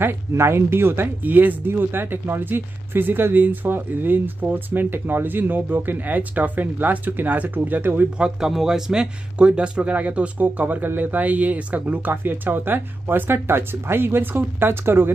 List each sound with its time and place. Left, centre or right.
0.3 s speech: right
8.2 s speech: centre; by 15.0 s right